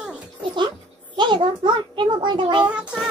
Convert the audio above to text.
You can? There you go. More. Remove all the white.